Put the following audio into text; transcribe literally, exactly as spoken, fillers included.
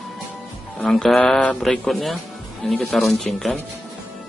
Langkah berikutnya ini kita runcingkan.